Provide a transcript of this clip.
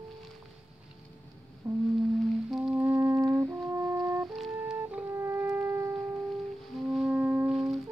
(no speech)